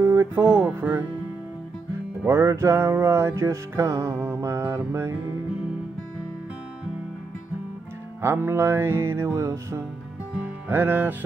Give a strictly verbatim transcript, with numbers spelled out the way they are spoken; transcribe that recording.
It for free. The words I write just come out of me. I'm Lainey Wilson, and I